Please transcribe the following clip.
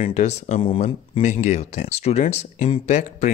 Printers अमूमन महंगे होते हैं। Students, impact